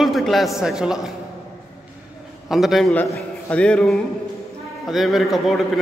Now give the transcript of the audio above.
12th class ஆக்சுவலாக அந்த டைமில் அதே ரூம், அதேமாரி கபோர்டு.